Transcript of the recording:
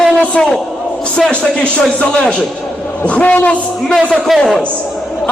Голосу все ж таки щось залежить. Голос не за когось.